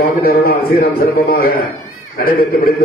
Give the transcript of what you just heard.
சுவாமி அருளால் சீரம் சிறப்பமாக நடைபெற்று முடிந்தது.